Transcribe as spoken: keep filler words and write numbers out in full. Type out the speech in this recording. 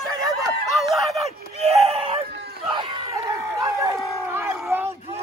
Been here for eleven years! And there's nothing I won't do.